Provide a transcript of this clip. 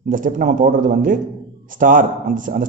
இந்த ஸ்டெப் நம்ம போடுறது வந்து ஸ்டார், அந்த